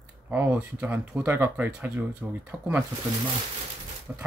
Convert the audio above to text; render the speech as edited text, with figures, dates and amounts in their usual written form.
아우, 진짜 한 2달 가까이 자주 저기 탁구만 쳤더니만.